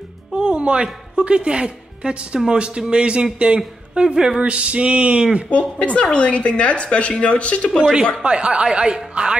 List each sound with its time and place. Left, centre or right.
0.4 s music: right
1.1 s a man's voice: right
5.5 s speech: left
8.2 s speech: right